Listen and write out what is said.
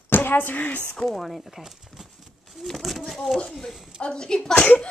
It has her school on it. Okay. Look at my old ugly.